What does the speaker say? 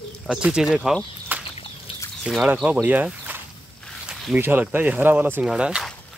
अच्छी चीज़ें खाओ, सिंघाड़ा खाओ, बढ़िया है, मीठा लगता है। ये हरा वाला सिंघाड़ा है।